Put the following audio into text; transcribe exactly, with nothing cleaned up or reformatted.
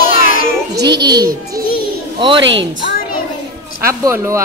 G E orange. अब बोलो।